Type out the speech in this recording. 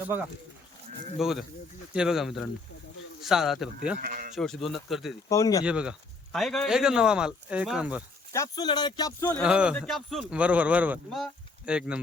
हे बघा. बघू द्या. हे बघा मित्रांनो, सहा दाते फक्त हा. शेवटचे दोन दात करते ती. पाहून घ्या. हे बघा. आहे का? एकदम नवा माल, एक नंबर. कॅप्सूल आहे, कॅप्सूल. हो. कॅप्सूल. बरोबर बरोबर मग. एक नंबर.